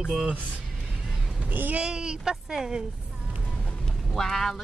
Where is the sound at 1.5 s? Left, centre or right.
Right.